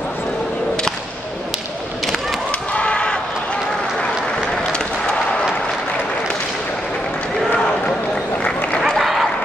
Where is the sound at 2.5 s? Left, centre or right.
Left.